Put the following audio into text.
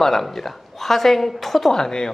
합니다. 화생토도 안 해요.